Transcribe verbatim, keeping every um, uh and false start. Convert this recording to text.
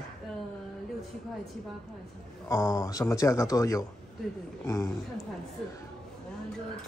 呃，六七块、七八块。哦，什么价格都有。对对对。嗯。看款式，然后说。